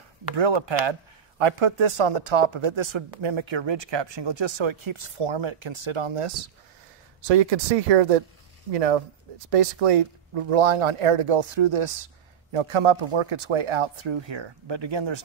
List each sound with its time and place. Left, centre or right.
0.4 s speech: right
7.2 s speech: right